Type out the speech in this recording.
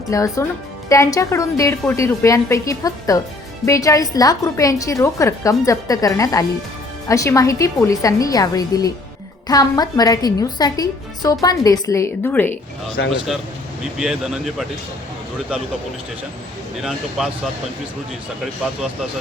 असून त्यांच्याकडून 1.5 कोटी रुपयांपैकी फक्त 42 लाख रुपयांची रोख रक्कम जप्त करण्यात आली, अशी माहिती पोलिसांनी यावेळी दिली. ठाम मत मराठी न्यूजसाठी सोपान देसले, धुळे. नमस्कार, मी PI Dhananjay Patil, Dhule taluka police station. दिनांक 5/7/25 रोजी सकाळी 5 वाजता.